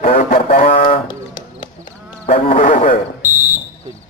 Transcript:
Poin pertama bagi BBC.